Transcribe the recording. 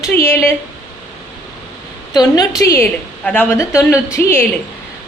7 97, அதாவது 97.